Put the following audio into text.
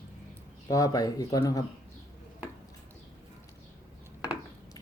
ต่อไปอีกก่อนนะครับ